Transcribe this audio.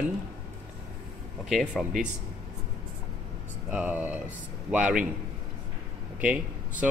Okay, from this wiring. Okay, so.